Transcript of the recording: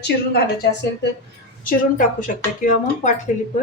चिरून घालायची असेल तर चिरून टाकू शकता किंवा मग वाटलेली पण.